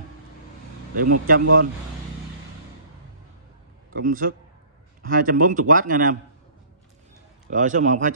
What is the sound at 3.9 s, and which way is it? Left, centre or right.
Speech, right.